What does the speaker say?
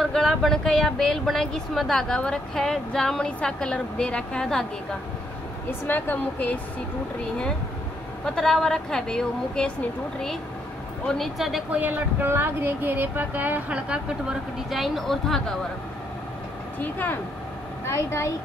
गला बनकर या बेल बनेगी, इसमें धागा वर्क है, जामनी सा कलर दे रखा है धागे का। इसमें का मुकेश सी टूट रही है, पतरा वर्क है बे, मुकेश नहीं टूट रही। और नीचे देखो ये लटकन लाग रही है घेरे पर का हल्का cut work design और धागा वर्क, ठीक है। Tie dye.